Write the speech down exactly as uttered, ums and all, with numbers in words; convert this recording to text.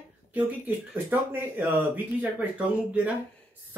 क्योंकि स्टॉक ने weekly chart पर स्ट्रॉन्ग मूव दे रहा है।